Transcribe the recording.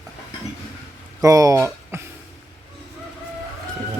ก็